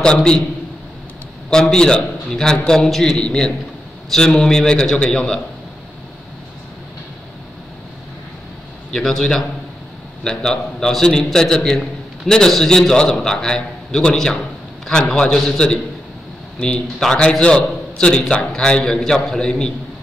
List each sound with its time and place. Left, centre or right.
0.0 s a man's voice: centre
1.5 s a man's voice: centre
8.9 s a man's voice: centre
16.8 s a man's voice: centre